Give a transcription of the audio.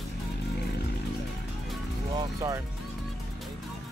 Well, I'm sorry.